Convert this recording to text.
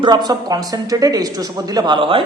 Drops of concentrated H2SO4 দিলে ভালো হয়।